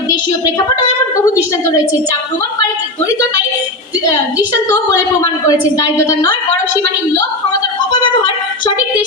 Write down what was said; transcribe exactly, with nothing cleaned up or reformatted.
দেশীয় প্রেক্ষাপটেও এমন বহু দৃষ্টান্ত রয়েছে যা প্রমাণ করে যে দরিদ্রতাই আহ, দৃষ্টান্ত বলে প্রমাণ করেছে। দারিদ্রতা নয়, বরং সীমাহীন লোভ, ক্ষমতার অপব্যবহার, সঠিক।